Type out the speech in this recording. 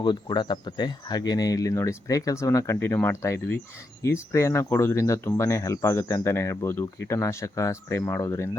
ಹೋಗೋದು ಕೂಡ ತಪ್ಪುತ್ತೆ. ಹಾಗೆಯೇ ಇಲ್ಲಿ ನೋಡಿ, ಸ್ಪ್ರೇ ಕೆಲಸವನ್ನು ಕಂಟಿನ್ಯೂ ಮಾಡ್ತಾ ಇದ್ವಿ. ಈ ಸ್ಪ್ರೇಯನ್ನು ಕೊಡೋದ್ರಿಂದ ತುಂಬಾ ಹೆಲ್ಪ್ ಆಗುತ್ತೆ ಅಂತಲೇ ಹೇಳ್ಬೋದು, ಕೀಟನಾಶಕ ಸ್ಪ್ರೇ ಮಾಡೋದ್ರಿಂದ.